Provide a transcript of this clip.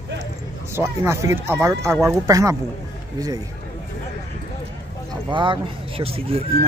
Só aqui na feira de Avago, Aruaru, Pernambuco. Veja aí. Avago, deixa eu seguir aqui.